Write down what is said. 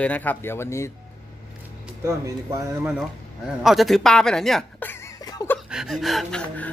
เลยนะครับ เดี๋ยววันนี้ Ito, may nikwa na naman, no? Ayan, เอาจะถือปลาไปไหนเนี่ย Hindi na.